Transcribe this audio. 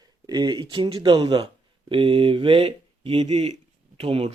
İkinci dalı da V7 tomurcuk.